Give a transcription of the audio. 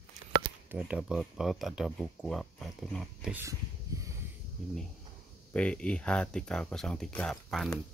Itu ada baut-baut, ada buku apa itu notice. Ini PIH 303.